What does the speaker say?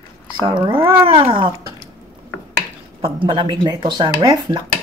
Sarap! Pag malamig na ito sa ref,